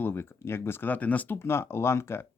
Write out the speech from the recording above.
Як би сказати, наступна ланка.